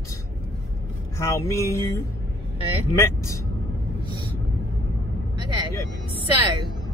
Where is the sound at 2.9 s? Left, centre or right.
Centre.